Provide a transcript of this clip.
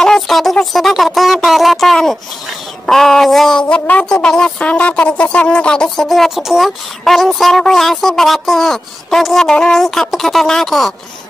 चलो इस गाड़ी को सीधा करते हैं पहले तो हम। और ये बहुत ही बढ़िया शानदार तरीके से अपनी गाड़ी सीधी हो चुकी है। और इन शेरों को यहाँ से भगाते हैं क्योंकि ये दोनों ही काफी खतरनाक है।